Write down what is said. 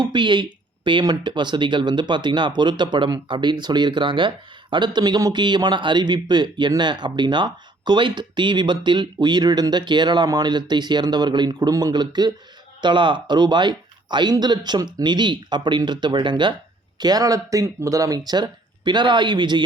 UPI payment வசதிகள் வந்து பார்த்திங்கன்னா பொருத்தப்படும் அப்படின்னு சொல்லியிருக்கிறாங்க. அடுத்த மிக முக்கியமான அறிவிப்பு என்ன அப்படின்னா, குவைத் தீ விபத்தில் உயிரிழந்த கேரளா மாநிலத்தை சேர்ந்தவர்களின் குடும்பங்களுக்கு தலா ரூபாய் 5 லட்சம் நிதி அப்படின்றது வழங்க கேரளத்தின் முதலமைச்சர் பினராயி விஜயன்.